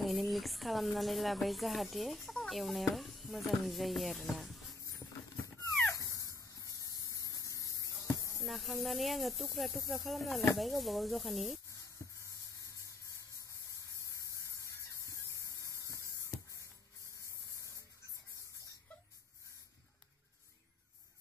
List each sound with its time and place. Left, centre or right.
0.0 s speech: centre
5.5 s dog: centre
6.1 s spray: left
8.4 s speech: centre
12.0 s a sound: left
14.1 s a sound: left